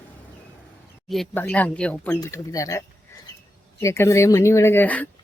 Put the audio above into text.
Gate ಬಾಗ್ಲ ಹಂಗೆ open ಬಿಟ್ಟು ಹೋಗಿದ್ದಾರೆ, ಯಾಕಂದರೆ ಮನೆ ಒಳಗೆ.